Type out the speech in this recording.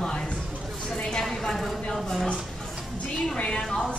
So they had me by both elbows. Dean ran, all the